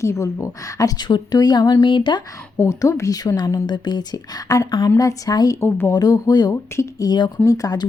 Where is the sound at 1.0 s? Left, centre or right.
Left.